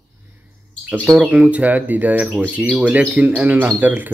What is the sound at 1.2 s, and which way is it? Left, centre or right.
Speech, centre.